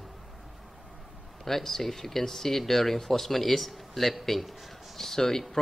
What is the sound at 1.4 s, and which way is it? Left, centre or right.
Speech, centre.